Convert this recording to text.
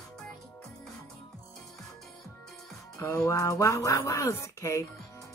Oh, wow, wow, wow, wow. Okay.